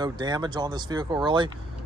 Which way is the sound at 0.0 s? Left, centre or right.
Centre.